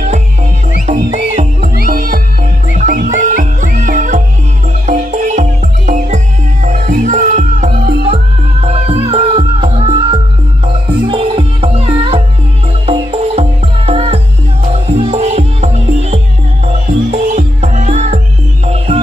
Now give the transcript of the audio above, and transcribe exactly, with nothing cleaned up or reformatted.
(no speech)